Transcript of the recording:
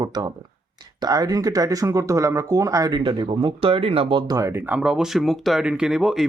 করতে হবে। তো আয়োডিনকে টাইট্রেশন করতে হলে আমরা কোন আয়োডিনটা নেব, মুক্ত আয়োডিন না বদ্ধ আয়োডিন? আমরা অবশ্যই মুক্ত আয়োডিনকে নেব। এই